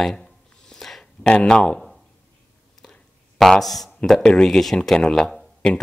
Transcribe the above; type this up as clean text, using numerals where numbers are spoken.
And now pass the irrigation cannula into